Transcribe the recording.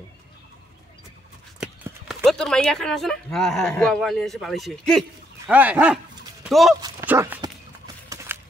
ও তোর মাইয়া খান আছে না? হ্যাঁ হ্যাঁ। গুয়া নিয়ে এসে পালাইছে। কি? হ্যাঁ হ্যাঁ তো।